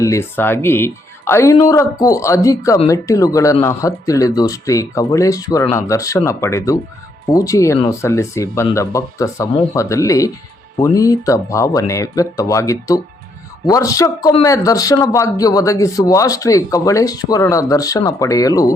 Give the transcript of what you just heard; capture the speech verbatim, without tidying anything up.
ಸಾಗಿ ಐನೂರಕ್ಕೂ ಅಧಿಕ ಮೆಟ್ಟಿಲುಗಳನ್ನು ಹತ್ತಿಳಿದು ಶ್ರೀ ಕವಳೇಶ್ವರನ ದರ್ಶನ ಪಡೆದು ಪೂಜೆಯನ್ನು ಸಲ್ಲಿಸಿ ಬಂದ ಭಕ್ತ ಸಮೂಹದಲ್ಲಿ ಪುನೀತ ಭಾವನೆ ವ್ಯಕ್ತವಾಗಿತ್ತು. ವರ್ಷಕ್ಕೊಮ್ಮೆ ದರ್ಶನ ಭಾಗ್ಯ ಒದಗಿಸುವ ಶ್ರೀ ಕವಳೇಶ್ವರನ ದರ್ಶನ ಪಡೆಯಲು.